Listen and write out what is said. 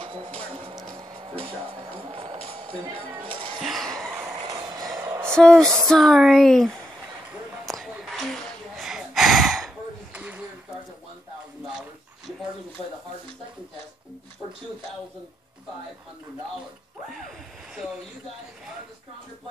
So sorry. Your partners will play the hardest second test for $2,500. So you guys are the stronger.